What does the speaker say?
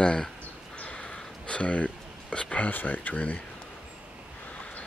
There. So it's perfect, really.